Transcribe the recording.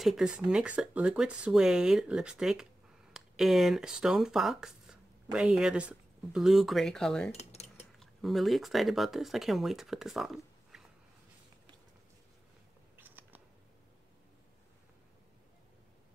Take this NYX Liquid Suede lipstick in Stone Fox right here, this blue-gray color. I'm really excited about this. I can't wait to put this on.